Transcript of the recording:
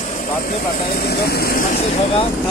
बाद में बताएंगे लोग।